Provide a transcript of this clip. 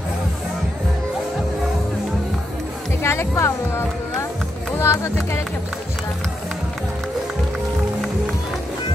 Tekerlek var mı onun altında? Onun altına tekerlek yapıştırmışlar.